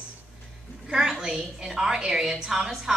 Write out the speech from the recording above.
Currently, in our area, Thomas